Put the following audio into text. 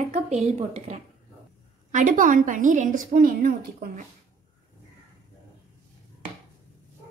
Cup எள் போட்டுக்கிறேன். அடுப்பை ஆன் பண்ணி 2 ஸ்பூன் எண்ணெய் ஊற்றிக்கோங்க.